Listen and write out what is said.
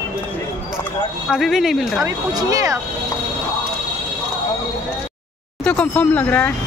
अभी भी नहीं मिल रहा। अभी पूछिए आप। तो कंफर्म लग रहा है।